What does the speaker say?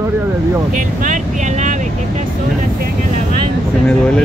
Gloria de Dios. Que el mar te alabe, que estas olas sean alabanza. Porque me duele.